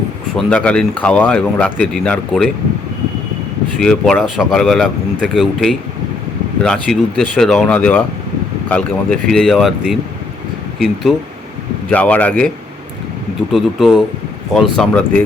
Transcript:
সন্ধ্যাকালীন খাওয়া এবং রাতে ডিনার করে শুয়ে পড়া, সকালবেলা ঘুম থেকে উঠেই রাঁচির উদ্দেশ্যে রওনা দেওয়া। কালকে আমাদের ফিরে যাওয়ার দিন, কিন্তু যাওয়ার আগে দুটো দুটো ফলস আমরা।